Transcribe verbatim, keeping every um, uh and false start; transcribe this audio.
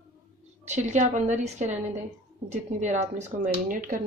छिलके आप अंदर ही इसके रहने दें जितनी देर आपने इसको मैरिनेट करना।